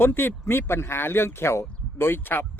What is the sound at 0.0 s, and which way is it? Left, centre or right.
Speech, left.